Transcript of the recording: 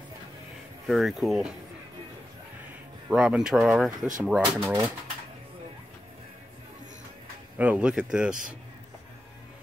Very cool. Robin Trower. There's some rock and roll. Oh, look at this.